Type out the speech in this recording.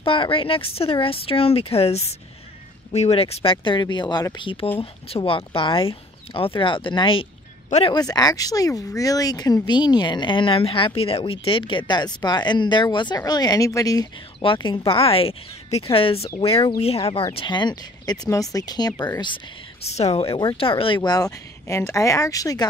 Spot right next to the restroom because we would expect there to be a lot of people to walk by all throughout the night. But it was actually really convenient, and I'm happy that we did get that spot, and there wasn't really anybody walking by because where we have our tent, it's mostly campers. So it worked out really well, and I actually got